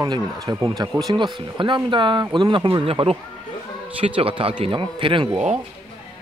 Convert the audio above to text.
광장입니다. 저희 보험창고 오신 것을 환영합니다. 오늘 문화 보면요, 바로 실제 같은 아기 인형 베렝구어.